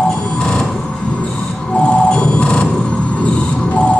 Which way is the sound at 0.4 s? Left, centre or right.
Centre.